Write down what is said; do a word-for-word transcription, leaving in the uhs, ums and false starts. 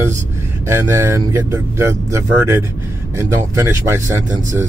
And then get di- di- diverted and don't finish my sentences.